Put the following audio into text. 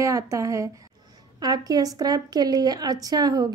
आता है। आपकी स्क्रब के लिए अच्छा हो।